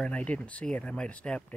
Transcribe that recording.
And I didn't see it. I might have stepped